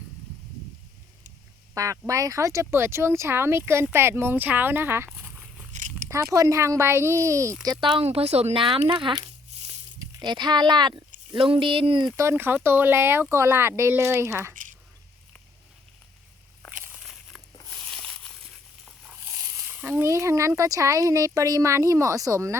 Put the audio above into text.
ปากใบเขาจะเปิดช่วงเช้าไม่เกิน8 โมงเช้านะคะ ถ้าพ่นทางใบนี่จะต้องผสมน้ำนะคะ แต่ถ้าลาดลงดินต้นเขาโตแล้วก็ลาดได้เลยค่ะ ทั้งนี้ทั้งนั้นก็ใช้ในปริมาณที่เหมาะสมนะ